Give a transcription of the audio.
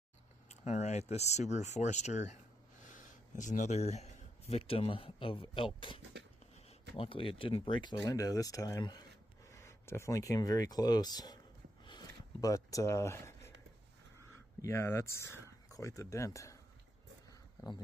All right, this Subaru Forester is another victim of elk. Luckily, it didn't break the window this time. Definitely came very close. But yeah, that's quite the dent. I don't think